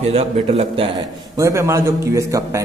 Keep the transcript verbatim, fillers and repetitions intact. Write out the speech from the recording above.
ज़्यादा बेटर लगता है। वहीं पे हमारा जो क्यूएस का।